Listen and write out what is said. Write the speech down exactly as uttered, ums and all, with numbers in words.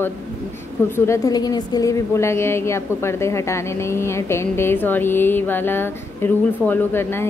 खूबसूरत है, लेकिन इसके लिए भी बोला गया है कि आपको पर्दे हटाने नहीं हैं टेन डेज़ और ये वाला रूल फॉलो करना है।